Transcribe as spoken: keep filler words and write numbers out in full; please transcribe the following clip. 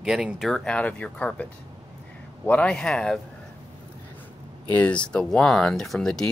Getting dirt out of your carpet. What I have is the wand from the D.